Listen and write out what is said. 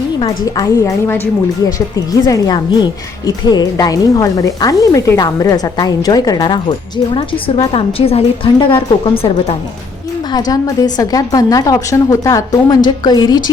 मी, माझी आई आणि माझी मुलगी अशा तिघी जणी आम्ही इथे डायनिंग हॉलमध्ये अनलिमिटेड आमरस आता एन्जॉय करणार आहोत. जेवणाची सुरुवात आमची झाली थंडगार कोकम सरबताने. तीन भाज्यांमध्ये सगळ्यात भन्नाट ऑप्शन होता तो म्हणजे कैरीची.